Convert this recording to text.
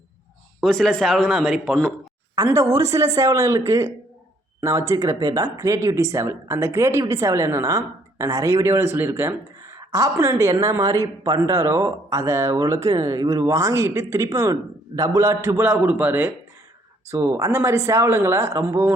ஒரு சில சேவலுங்க தான் அது மாதிரி பண்ணும். அந்த ஒரு சில சேவலுங்களுக்கு நான் வச்சிருக்கிற பேர் தான் க்ரியேட்டிவிட்டி சேவல். அந்த க்ரியேட்டிவிட்டி சேவல் என்னென்னா, நான் நிறைய வீடியோவில் சொல்லியிருக்கேன். ஆப்போனண்ட் என்ன மாதிரி பண்ணுறாரோ அதை ஓரளவுக்கு இவர் வாங்கிக்கிட்டு திருப்பியும் டபுளாக ட்ரிபிளாக கொடுப்பாரு. ஸோ அந்த மாதிரி சேவலுங்களை ரொம்பவும்.